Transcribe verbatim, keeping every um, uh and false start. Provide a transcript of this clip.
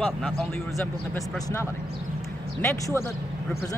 Well, not only you resemble the best personality. Make sure that represent.